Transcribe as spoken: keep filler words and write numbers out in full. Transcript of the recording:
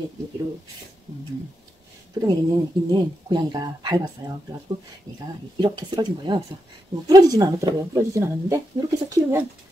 여기로 음, 토동에 있는, 있는 고양이가 밟았어요. 그래가지고 얘가 이렇게 쓰러진 거예요. 그래서 뭐 부러지지는 않았더라고요. 부러지진 않았는데 이렇게 해서 키우면.